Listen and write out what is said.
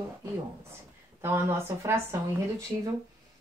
E 11. Então, a nossa fração irredutível